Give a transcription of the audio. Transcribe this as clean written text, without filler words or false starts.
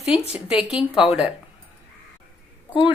Pinch baking powder.